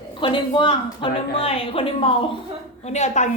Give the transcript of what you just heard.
คนนี้ง่วง คนนี้เมื่อย คนนี้เมา คนนี้เอาตังค์